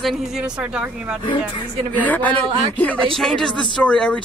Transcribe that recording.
Then he's going to start talking about it again. He's going to be like, well, actually, they said it wrong. He changes the story every